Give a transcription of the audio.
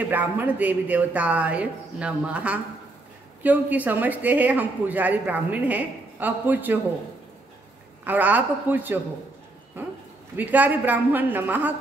ब्राह्मण देवी देवताय नमः, क्योंकि समझते हैं हम पुजारी ब्राह्मण हैं, अपूज्य हो और आप पूज्य हो। विकारी ब्राह्मण नमः।